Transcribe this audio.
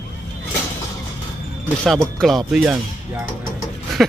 ไม่ทราบว่ากรอบหรือยัง ยังนะ